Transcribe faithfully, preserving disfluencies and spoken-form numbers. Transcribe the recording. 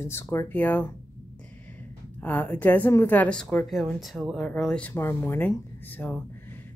In Scorpio. Uh, it doesn't move out of Scorpio until uh, early tomorrow morning. So.